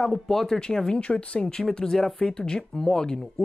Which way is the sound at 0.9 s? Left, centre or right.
Left.